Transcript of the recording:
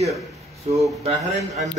So Bahrain and.